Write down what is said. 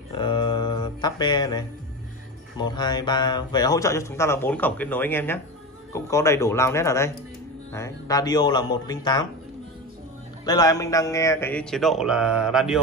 Tape này, 1 2 3. Vậy hỗ trợ cho chúng ta là 4 cổng kết nối anh em nhé. Cũng có đầy đủ loudness ở đây. Đấy, radio là 108. Đây là em mình đang nghe cái chế độ là radio.